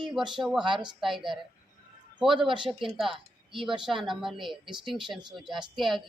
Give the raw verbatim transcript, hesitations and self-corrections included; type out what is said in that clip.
ವರ್ಷವೂ ಹಾರಿಸ್ತಾ ಇದ್ದಾರೆ. ಹೋದ ವರ್ಷಕ್ಕಿಂತ ಈ ವರ್ಷ ನಮ್ಮಲ್ಲಿ ಡಿಸ್ಟಿಂಕ್ಷನ್ಸು ಜಾಸ್ತಿ ಆಗಿ.